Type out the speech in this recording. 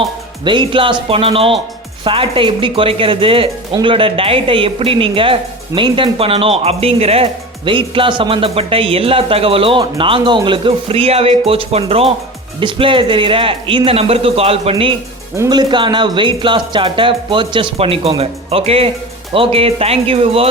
Weight loss பண்ணணும், ஃபேட்டை எப்படி குறைக்கிறது, உங்களோட டயட்டை எப்படி நீங்கள் மெயின்டைன் பண்ணணும் அப்படிங்கிற வெயிட் லாஸ் சம்மந்தப்பட்ட எல்லா தகவலும் நாங்கள் உங்களுக்கு ஃப்ரீயாகவே கோச் பண்ணுறோம். டிஸ்பிளேல தெரிகிற இந்த நம்பருக்கு கால் பண்ணி உங்களுக்கான வெயிட் லாஸ் சார்ட்டை பர்ச்சேஸ் பண்ணிக்கோங்க. Okay, thank you viewers.